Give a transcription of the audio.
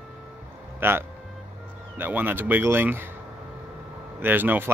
That one that's wiggling, there's no